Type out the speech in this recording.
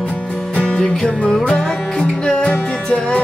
ด้วยคำว่ารักคำเดิมที่เธอ